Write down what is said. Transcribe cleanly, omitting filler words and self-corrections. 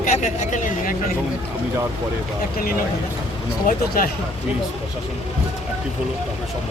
এবং আমি যাওয়ার পরে বা সবাই তো চায়। পুলিশ প্রশাসন অ্যাক্টিভ হলো, তারপরে সব।